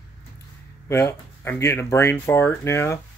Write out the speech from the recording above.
Well, I'm getting a brain fart now.